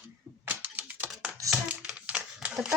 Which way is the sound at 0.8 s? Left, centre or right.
Right.